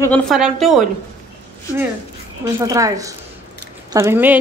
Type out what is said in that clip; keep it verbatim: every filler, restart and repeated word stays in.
Jogando farelo no teu olho. Mira, mais pra trás. Tá vermelho?